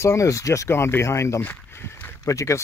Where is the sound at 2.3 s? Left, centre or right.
Left.